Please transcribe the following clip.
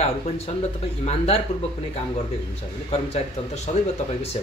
पनि छन् र तपाईँ इमान्दारपूर्वक कुनै काम गर्दै हुनुहुन्छ भने कर्मचारी तन्त्र सदैव तपाईँको सेवा।